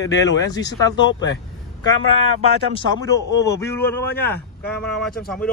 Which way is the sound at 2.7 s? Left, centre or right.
Centre.